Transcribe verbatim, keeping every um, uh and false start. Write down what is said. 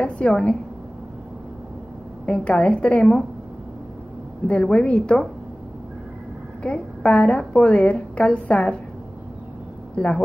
En cada extremo del huevito, ¿okay? Para poder calzar las